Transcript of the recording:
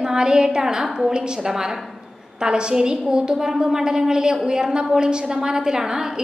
48 polling ശതമാനം. തലശ്ശേരി, കൂത്തുപറമ്പ് മണ്ഡലങ്ങളിലെ ഉയർന്ന പോളിംഗ് ശതമാനത്തിലാണ്.